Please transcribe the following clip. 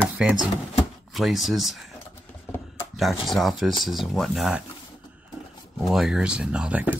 Fancy places, doctor's offices and whatnot, lawyers and all that good.